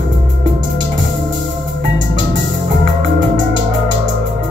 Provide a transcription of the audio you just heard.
(no speech)